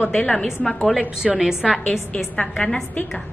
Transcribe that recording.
De la misma colección esa es esta canastica.